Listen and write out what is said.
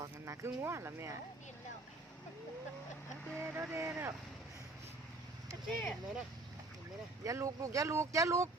นั่นน่ะคืองัวล่ะแม่ ดิ้นแล้ว โดเดโดเดแล้ว เห็นไหมนะ เห็นไหมนะ อย่าลุกลูก อย่าลุก อย่าลุก